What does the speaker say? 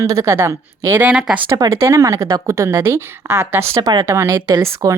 అందదు కదా. ఏదైనా కష్టపడితేనే మనకు దక్కుతుంది అది. ఆ కష్టపడటం అనేది తెలుసుకోండి.